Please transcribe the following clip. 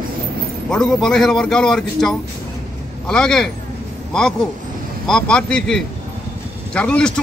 బడుగు బలహీన వర్గాల వారికి ఇచ్చాం. అలాగే మాకు మా పార్టీకి జర్నలిస్టు.